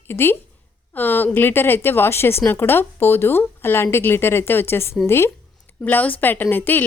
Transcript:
ఇది గ్లిటర్ అయితే వాష్ చేసినా కూడా పోదు, అలాంటి గ్లిటర్ అయితే వచ్చేస్తుంది. బ్లౌజ్ ప్యాటర్న్ అయితే.